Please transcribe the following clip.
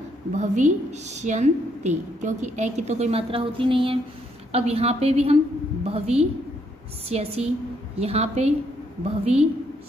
भविष्यन्ते, क्योंकि ए की तो कोई मात्रा होती नहीं है। अब यहाँ पे भी हम भविष्यसि, यहाँ पे भवि।